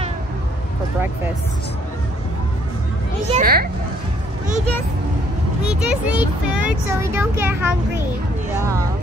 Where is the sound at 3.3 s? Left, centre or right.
Right.